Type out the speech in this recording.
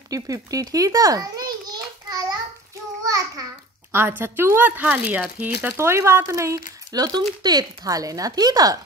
50-50 थी तो। ये थाला चूहा था। अच्छा चूहा था लिया थी तो कोई बात नहीं, लो तुम तेत था लेना थी तो।